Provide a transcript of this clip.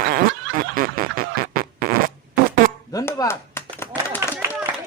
ধন্যবাদ।